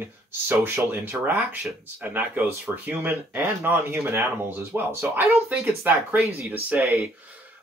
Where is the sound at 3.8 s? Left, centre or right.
Right.